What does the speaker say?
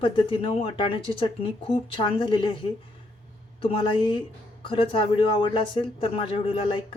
पद्धतीनं वाटाण्याची चटणी खूप छान झालेली आहे. तुम्हालाही खरंच हा व्हिडिओ आवडला असेल तर माझ्या व्हिडिओला लाईक.